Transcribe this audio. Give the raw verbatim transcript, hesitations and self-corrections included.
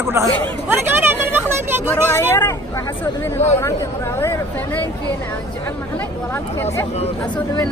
Marwaayare waxaa soo dhaweynayna walaalkeen Marwaayare, fanaankeena aan jecelnahay, walaalkeen eh aan soo dhaweynaa.